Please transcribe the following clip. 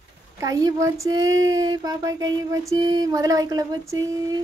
கை போச்சு பாப்பா, கை போச்சு, முதல்ல வாய்க்குள்ள போச்சு.